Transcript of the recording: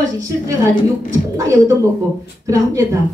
번씩 실수해가지고 욕 천나게 얻어먹고 그래 합니다.